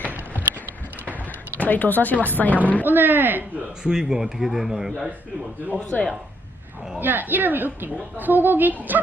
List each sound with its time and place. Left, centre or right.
1.5 s speech: left
2.8 s a woman's voice: right
3.8 s speech: centre
5.9 s speech: left
7.0 s a woman's voice: right